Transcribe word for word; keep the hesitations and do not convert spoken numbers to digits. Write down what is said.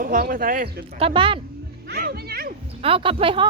ของไปใส่ กลับบ้าน เอากลับไปห้อง